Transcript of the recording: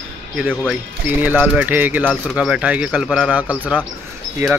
ये देखो भाई, तीन ये लाल बैठे, एक ये लाल सुरखा बैठा है, एक ये कलपरा रहा कलसरा, ये रहा।